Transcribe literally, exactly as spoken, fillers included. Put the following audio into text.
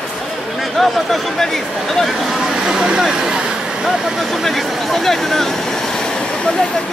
Напад на журналіста. Давайте, составляйте. Напад на журналіста. Составляйте на... Составляйте.